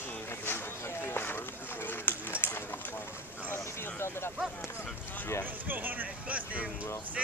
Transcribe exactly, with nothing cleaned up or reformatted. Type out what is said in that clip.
And we had to leave the country on emergency, so we didn't get to use anything fun. Well, maybe you'll build it up again. Yeah. Sure we will.